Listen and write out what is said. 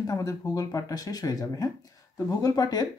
আমাদের ভূগোল পাঠটা শেষ হয়ে যাবে। হ্যাঁ, তো ভূগোল পাঠের